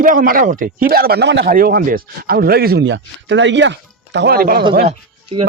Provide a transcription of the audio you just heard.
এখন মার্ডার করতে, হিবা আর বান্না বান্না খালি ওখান দেশ। আমি ডরাই গেছি শুনিয়া। তে যাই গিয়া, তাহলে আর ভালা থাকো, হ্যাঁ? ঠিক আছে।